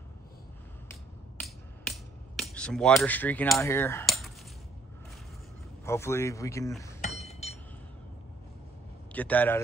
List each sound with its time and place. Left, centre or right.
1.4 s a sound: centre
5.9 s a man's voice: centre
7.2 s clink: centre
9.1 s a man's voice: centre